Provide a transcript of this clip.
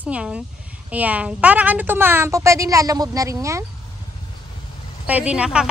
Niyan. Ayan. Parang ano to, ma'am? Pwedeng lalamove na rin yan? Pwede na.